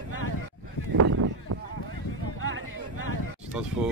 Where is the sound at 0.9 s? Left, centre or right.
Right.